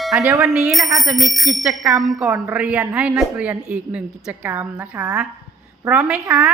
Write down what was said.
เดี๋ยววันนี้นะคะจะมีกิจกรรมก่อนเรียนให้นักเรียนอีกหนึ่งกิจกรรมนะคะ พร้อมไหมคะ?